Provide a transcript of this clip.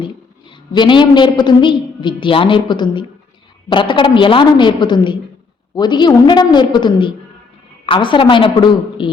వినయం నేర్పుతుంది, విద్య నేర్పుతుంది, బ్రతకడం ఎలానో నేర్పుతుంది, ఒదిగి ఉండడం నేర్పుతుంది, అవసరమైనప్పుడు.